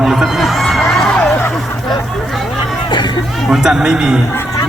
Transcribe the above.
เลยสัก วันจันทร์ไม่มี